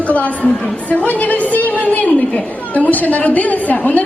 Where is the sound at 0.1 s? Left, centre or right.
Left.